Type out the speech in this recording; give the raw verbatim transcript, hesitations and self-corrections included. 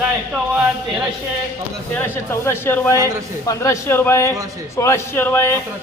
एकावन्न, तेराशे, तेराशे, चौदाशे रुपये, पंधराशे रुपये, सोळाशे रुपये.